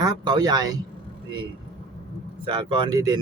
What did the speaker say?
ครับเขาใหญ่นี่ สหกรณ์ดีเด่น